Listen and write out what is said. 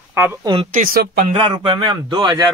अब 2915 रुपए में हम 2000।